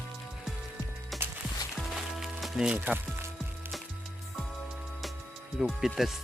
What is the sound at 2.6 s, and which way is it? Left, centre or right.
Speech, centre.